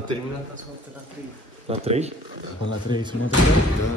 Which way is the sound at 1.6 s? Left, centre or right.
Right.